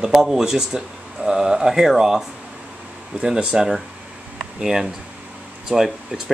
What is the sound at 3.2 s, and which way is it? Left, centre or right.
Speech, centre.